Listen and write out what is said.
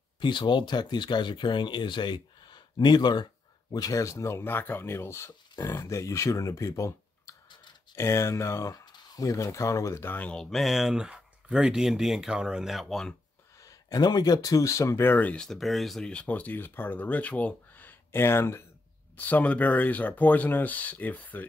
Piece of old tech these guys are carrying is a needler, which has no knockout needles that you shoot into people. And we have an encounter with a dying old man. Very D&D encounter on that one. And then we get to some berries, the berries that you're supposed to use as part of the ritual. And some of the berries are poisonous.